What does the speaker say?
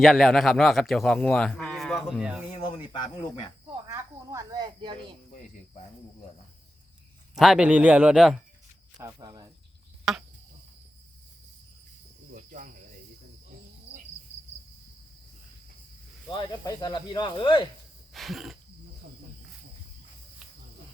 ยันแล้วนะครับเนาะกับเจ้าของงัว ว่าคนนี้ว่าคนนี้ปาดมึงลูกแม่ โทรหาครูนวลเลยเดี๋ยวนี้ ไม่ถือปลามึงลุกเลยเนาะ ท้ายไปเรื่อยๆรถเด้อ ครับครับ ตำรวจจ้องให้อะไรที่ ซอยกันไปสารพี่น้องเอ้ย